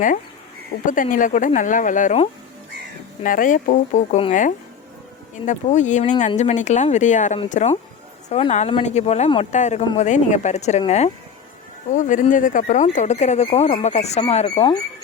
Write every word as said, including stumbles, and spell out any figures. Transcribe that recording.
உப்பு தண்ணியில் கூட நல்லா வளரும். நிறைய பூ பூக்குங்க. இந்த பூ ஈவினிங் அஞ்சு மணிக்கெலாம் விரிய ஆரம்பிச்சிரும். ஸோ நாலு மணிக்கு போல் மொட்டை இருக்கும்போதே நீங்கள் பறிச்சிருங்க. பூ விரிஞ்சதுக்கப்புறம் தொடுக்கிறதுக்கும் ரொம்ப கஷ்டமாக இருக்கும்.